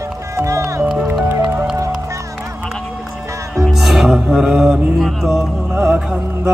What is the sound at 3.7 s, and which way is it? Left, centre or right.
Music, centre.